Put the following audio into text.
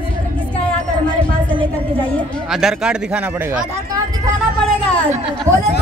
किसका है, आकर हमारे पास से लेकर के जाइए। आधार कार्ड दिखाना पड़ेगा। आधार कार्ड दिखाना पड़ेगा। बोले।